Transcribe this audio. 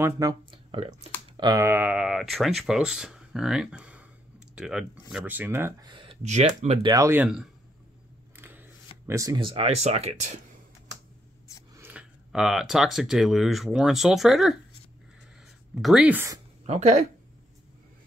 No? Okay. Trench Post. All right. I've never seen that. Jet Medallion. Missing his eye socket. Toxic Deluge. Warren Soultrader. Grief. Okay.